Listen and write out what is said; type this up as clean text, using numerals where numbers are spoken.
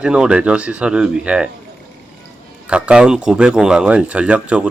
카지노 레저 시설을 위해 가까운 고베공항을 전략적으로.